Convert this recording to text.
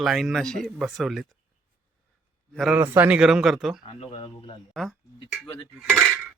Line अशी बसवलीत. जरा रस्सा आणि गरम करतो. आणि लोकांना भूक लागली. हा?